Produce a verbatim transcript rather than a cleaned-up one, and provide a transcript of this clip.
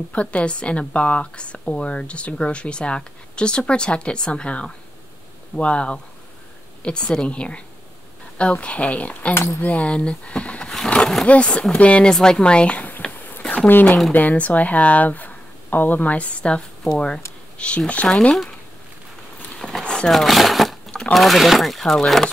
Put this in a box or just a grocery sack just to protect it somehow while it's sitting here. Okay, and then this bin is like my cleaning bin, so I have all of my stuff for shoe shining. So all the different colors.